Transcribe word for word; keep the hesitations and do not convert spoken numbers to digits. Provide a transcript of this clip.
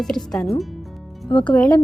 ఇస్తాను. ఒకవేళ.